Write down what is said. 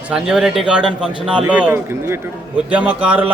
Sanjeeva Reddy garden function హాల్లో ఉద్యమకారుల.